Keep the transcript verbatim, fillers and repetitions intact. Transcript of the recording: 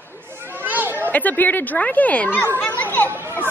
It's a bearded dragon. No, and look at